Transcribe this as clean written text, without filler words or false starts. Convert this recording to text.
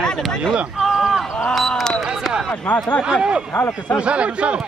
Ayuda. Más atrás, déjalo que salga. Cruzala, cruzala.